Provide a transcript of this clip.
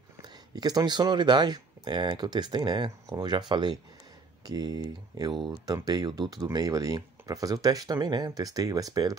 E questão de sonoridade, que eu testei, né? Como eu já falei, que eu tampei o duto do meio ali para fazer o teste também, né? Testei o SPL.